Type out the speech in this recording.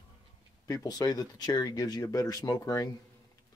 People say that the cherry gives you a better smoke ring.